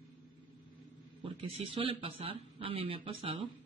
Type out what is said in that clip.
Porque sí suele pasar, a mí me ha pasado.